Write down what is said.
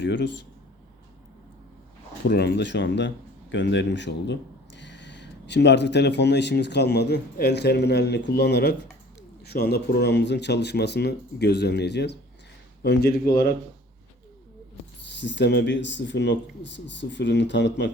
Diyoruz. Programda şu anda gönderilmiş oldu. Şimdi artık telefonla işimiz kalmadı. El terminalini kullanarak şu anda programımızın çalışmasını gözlemleyeceğiz. Öncelikli olarak sisteme bir 0.0'ını tanıtmak.